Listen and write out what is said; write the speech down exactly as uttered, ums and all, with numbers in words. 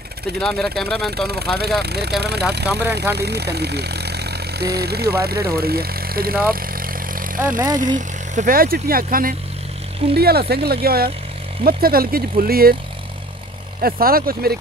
تے جناب، میرا کیمرہ مین تہانوں وکھاوے گا۔ میرے کیمرہ مین دے ہتھ کمب رہے نیں، ٹھنڈ اینی پیندی پئی ہے تے ویڈیو وائبریٹ ہو رہی ہے۔ تے جناب، ایہہ مینہہ جیہڑی سفید چٹیاں اکھاں نیں، کنڈی والا سنگ لگیا ہویا، متھے تے ہلکی جیہی پھلی اے۔ ایہہ سارا کجھ میرے۔